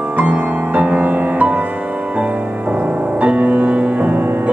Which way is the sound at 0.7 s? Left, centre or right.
Right.